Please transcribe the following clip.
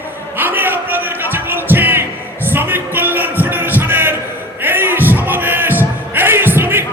আমি আপনাদের কাছে বলছি, শ্রমিক কল্যাণ ফেডারেশনের এই সমাবেশ, এই শ্রমিক।